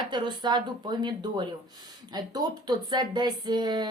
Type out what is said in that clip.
Розсаду помідорів. Тобто це десь.